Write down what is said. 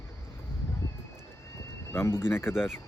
Ben bugüne kadar